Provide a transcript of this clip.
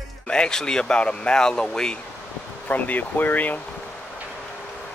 I'm actually about a mile away from the aquarium.